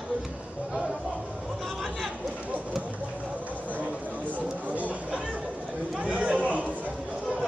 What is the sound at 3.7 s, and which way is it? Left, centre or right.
Chatter, right.